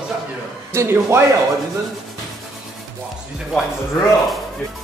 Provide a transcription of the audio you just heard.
这你坏了啊，你是。哇，哇，很热。